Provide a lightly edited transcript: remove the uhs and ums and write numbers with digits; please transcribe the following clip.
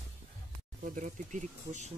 Квадраты перекошены.